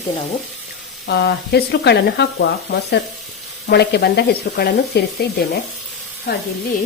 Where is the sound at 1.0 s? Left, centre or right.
Left.